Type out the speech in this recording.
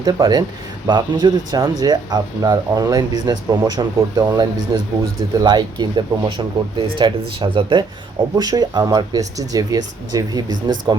পারেন, বা আপনি যদি চান যে আপনার online business promotion করতে, online business boost দিতে, লাইক কিনতে, প্রমোশন করতে, স্ট্র্যাটেজি সাজাতে, অবশ্যই আমার পেজটি JV business.